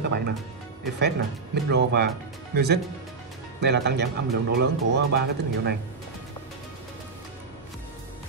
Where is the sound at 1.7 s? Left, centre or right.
Right.